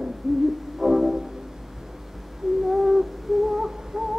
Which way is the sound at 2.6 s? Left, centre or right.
Centre.